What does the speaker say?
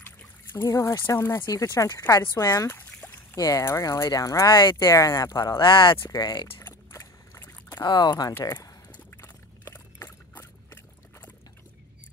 You are so messy. You could try to swim. Yeah, we're going to lay down right there in that puddle. That's great. Oh, Hunter.